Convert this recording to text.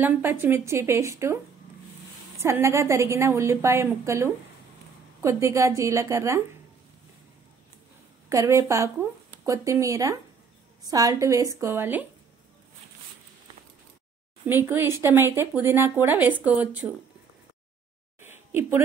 అల్లం పచ్చిమిర్చి పేస్టు, సన్నగా తరిగిన ఉల్లిపాయ ముక్కలు, కొద్దిగా జీలకర్ర, కరివేపాకు, కొత్తిమీర, సాల్ట్ వేసుకోవాలి. మీకు ఇష్టమైతే పుదీనా కూడా వేసుకోవచ్చు. ఇప్పుడు